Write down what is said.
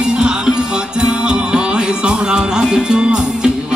ขอเจ้า ขอให้สองเรารักกันชั่วชีว